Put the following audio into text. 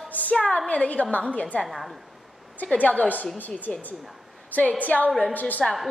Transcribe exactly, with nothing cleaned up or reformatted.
下面的一个盲点在哪里？这个叫做循序渐进啊。所以教人之善。